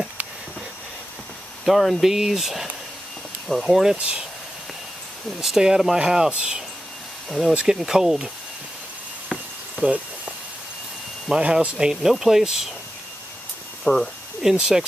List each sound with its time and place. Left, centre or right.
1.6 s speech: centre
5.4 s speech: centre
7.2 s speech: centre
7.5 s speech: centre
11.2 s speech: centre
11.9 s speech: centre
13.9 s speech: left
14.4 s speech: centre